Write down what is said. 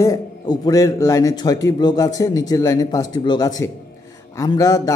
উপরের লাইনে 6টি ব্লক আছে, নিচের লাইনে 5টি ব্লক আছে। আমরা।